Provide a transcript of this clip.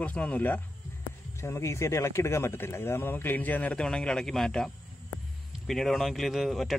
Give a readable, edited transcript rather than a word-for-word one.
പ്രശ്നമൊന്നുമില്ല. പക്ഷെ നമുക്ക് ഈസിയായിട്ട് ഇളക്കിയെടുക്കാൻ പറ്റത്തില്ല. ഇതാകുമ്പോൾ നമുക്ക് ക്ലീൻ ചെയ്യാൻ നേരത്തെ വേണമെങ്കിൽ ഇളക്കി മാറ്റാം. പിന്നീട് വേണമെങ്കിൽ ഇത് ഒറ്റ.